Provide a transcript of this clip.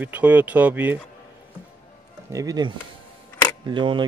Bir Toyota, bir ne bileyim Leon'a.